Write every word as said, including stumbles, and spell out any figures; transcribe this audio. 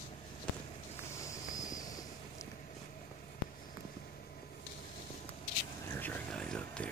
There's our guys up there.